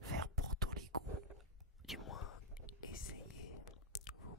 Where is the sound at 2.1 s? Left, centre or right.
Left.